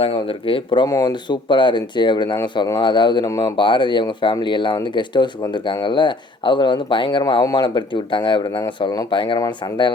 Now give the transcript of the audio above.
தாங்க வந்திருக்கு. ப்ரோமோ வந்து சூப்பராக இருந்துச்சு அப்படின்னு தாங்க சொல்லலாம். அதாவது நம்ம பாரதி அவங்க ஃபேமிலி எல்லாம் வந்து கெஸ்ட் ஹவுஸுக்கு வந்திருக்காங்கல்ல, அவங்கள வந்து பயங்கரமாக அவமானப்படுத்தி விட்டாங்க அப்படின்னு தாங்க சொல்லணும். பயங்கரமான சண்டை.